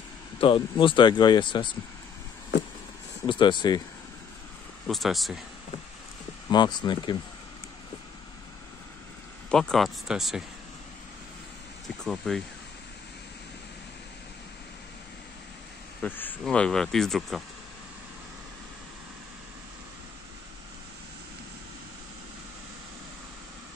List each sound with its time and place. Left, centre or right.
0.4 s speech: left
3.3 s speech: centre
4.8 s speech: centre
6.5 s speech: centre
9.5 s speech: centre
12.0 s speech: centre
16.0 s speech: centre